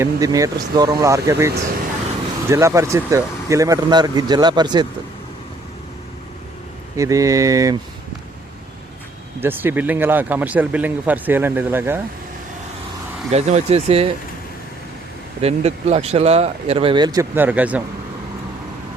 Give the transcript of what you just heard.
8 metres దూరంలో RK beach, జిల్లా పరిషత్, కిలోమీటర్న్నర జిల్లా పరిషత్. ఇది జస్ట్ ఈ బిల్డింగ్ అలా commercial building for sale అండి. ఇదిలాగా గజం వచ్చేసి 2,20,000 చెప్తున్నారు గజం.